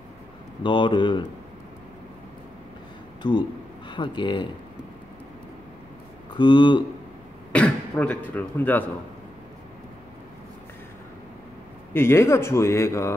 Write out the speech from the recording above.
너를 do 하게 그 프로젝트를 혼자서. 얘가 주어, 얘가.